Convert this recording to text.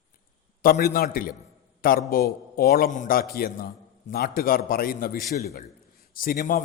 തമിഴ്നാട്ടിലും ടർബോ ഓളമുണ്ടാക്കിയെന്ന് നാട്ടുകാർ പറയുന്ന വിഷ്വലുകൾ സിനിമാ.